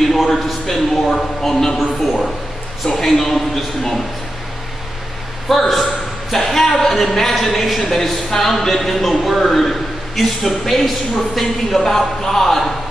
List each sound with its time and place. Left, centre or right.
0.1 s a man's voice: centre
0.7 s speech: centre
1.8 s a sound: centre
3.0 s speech: centre
5.5 s speech: centre